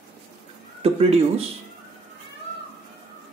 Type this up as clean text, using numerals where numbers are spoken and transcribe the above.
To produce